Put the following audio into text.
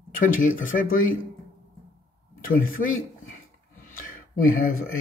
28th of February, 23. We have